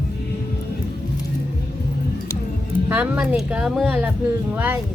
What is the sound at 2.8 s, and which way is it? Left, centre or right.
A woman's voice, centre.